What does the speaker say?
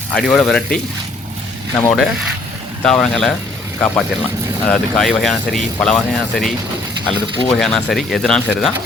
அடியோடு விரட்டி நம்மளோட தாவரங்களை காப்பாற்றிடலாம். அதாவது காய் வகையான சரி, பழ வகையான சரி, அல்லது பூ வகையான சரி, எதுனாலும் சரி தான்.